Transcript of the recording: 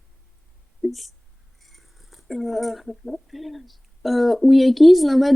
У якій славетній